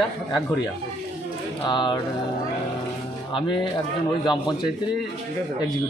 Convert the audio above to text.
একঘরিয়া। আর আমি একজন ওই গ্রাম পঞ্চায়েতেরই এক্সিকিউটিভ।